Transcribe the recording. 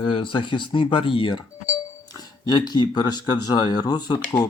Захисний бар'єр, який перешкоджає розвитку.